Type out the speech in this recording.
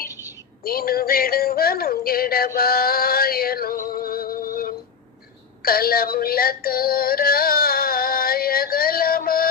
నిన్ను విడువను ఎడబాయను. కలములతో రాయగలమా?